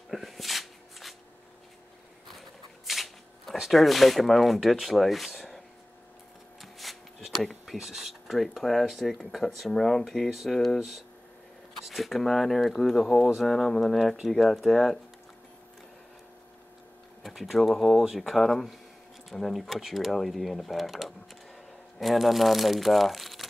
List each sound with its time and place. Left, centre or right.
0.1 s shuffling cards: centre
2.9 s shuffling cards: centre
3.7 s speech: centre
6.6 s shuffling cards: centre
7.2 s a sound: centre
7.7 s speech: centre
11.8 s speech: centre
17.2 s speech: centre